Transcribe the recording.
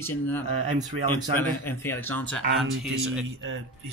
In M3 Alexander. M3 Alexander and his.